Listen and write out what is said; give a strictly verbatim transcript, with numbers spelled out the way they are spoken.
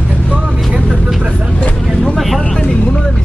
Que toda mi gente esté presente, que no me falte ninguno de mis